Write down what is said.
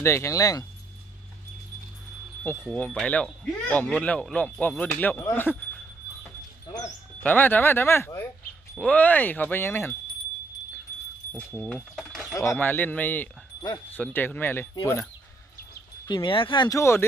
ได้แข็งแรง โอ้โห ไปแล้ว อ้อมรถแล้ว อ้อมรถอีกแล้ว ถอยมา ถอยมา ถอยมา โอ้ย เขาไปยังไงหั่น โอ้โห ออกมาเล่นไม่สนใจคุณแม่เลย พูดนะ พี่เมียข้านโชว์